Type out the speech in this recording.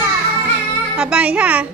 爸爸，你看。